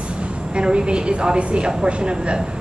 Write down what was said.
And a rebate is obviously a portion of the